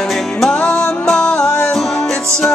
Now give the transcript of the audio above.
In my mind, it's a